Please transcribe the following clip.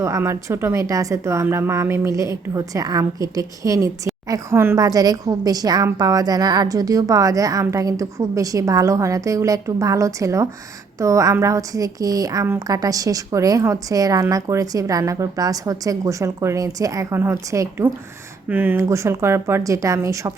তো আমার ছোটো মেয়েটা আছে, তো আমরা মা মেয়ে মিলে একটু হচ্ছে আম কেটে খেয়ে নিচ্ছি। এখন বাজারে খুব বেশি আম পাওয়া যায় না, আর যদিও পাওয়া যায় আমটা কিন্তু খুব বেশি ভালো হয় না। তো এগুলো একটু ভালো ছিল। তো আমরা হচ্ছে যে কি আম কাটা শেষ করে হচ্ছে রান্না করেছি, রান্না করে প্লাস হচ্ছে গোসল করে নিয়েছি। এখন হচ্ছে একটু গোসল করার পর যেটা আমি সব